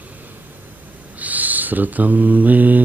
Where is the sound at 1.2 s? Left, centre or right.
Right.